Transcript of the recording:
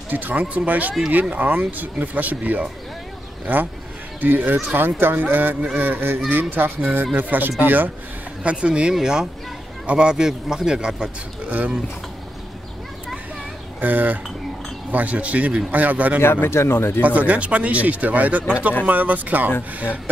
Die trank zum Beispiel jeden Abend eine Flasche Bier. Ja? Die trank dann jeden Tag eine Flasche Bier. Kannst du nehmen, ja. Aber wir machen ja gerade was. War ich jetzt stehen geblieben? Ah ja, bei der Nonne. Ja, mit der Nonne. Die Nonne, Also ganz spannende Geschichte, weil das macht doch immer was klar.